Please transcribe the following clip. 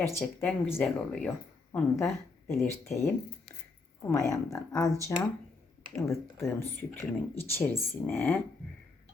Gerçekten güzel oluyor. Onu da belirteyim. Bu mayamdan alacağım. Ilıttığım sütümün içerisine.